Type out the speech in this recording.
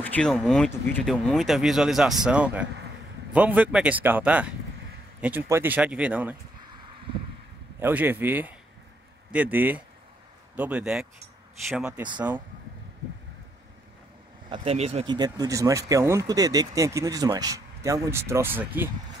Curtiram muito, o vídeo deu muita visualização, cara. Vamos ver como é que esse carro tá? A gente não pode deixar de ver não, né? É o GV DD Double Deck, chama atenção. Até mesmo aqui dentro do desmanche, porque é o único DD que tem aqui no desmanche. Tem alguns destroços aqui.